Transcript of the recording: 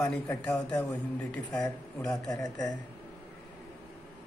पानी इकट्ठा होता है वो ह्यूमिडिफायर उड़ाता रहता है।